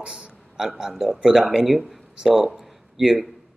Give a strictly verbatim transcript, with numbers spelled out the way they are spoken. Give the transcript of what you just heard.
And, and the product menu. So you.